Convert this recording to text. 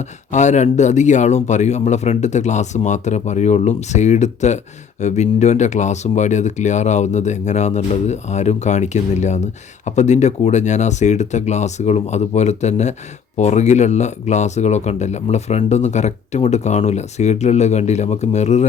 ആ രണ്ട് അധികം ആളും പറയും നമ്മളെ ഫ്രണ്ടിലത്തെ ഗ്ലാസ് മാത്രമേ പറയുള്ളൂ, സൈഡത്തെ വിൻഡോന്റെ ഗ്ലാസും പാടി അത് ക്ലിയർ ആവുന്നത് എങ്ങനെയാണെന്നുള്ളത് ആരും കാണിക്കുന്നില്ല എന്ന്. അപ്പോൾ ഇതിന്റെ കൂടെ ഞാൻ ആ സൈഡത്തെ ഗ്ലാസ്സുകളും അതുപോലെ തന്നെ പുറകിലുള്ള ഗ്ലാസ്സുകളൊക്കെ ഉണ്ടല്ലോ, നമ്മളെ ഫ്രണ്ടൊന്നും കറക്റ്റ് കൊണ്ട് കാണില്ല, സൈഡിലുള്ളത് കണ്ടില്ല, നമുക്ക് മിറർ.